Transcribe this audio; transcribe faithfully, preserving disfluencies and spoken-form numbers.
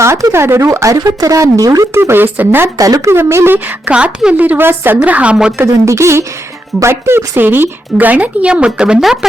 ಖಾತೆದಾರರು ಅರವತ್ತರ ನಿವೃತ್ತಿ ವಯಸ್ಸನ್ನ ತಲುಪಿದ ಮೇಲೆ ಖಾತೆಯಲ್ಲಿರುವ ಸಂಗ್ರಹ ಮೊತ್ತದೊಂದಿಗೆ ಬಡ್ಡಿ ಸೇರಿ ಗಣನೀಯ ಮೊತ್ತವನ್ನ.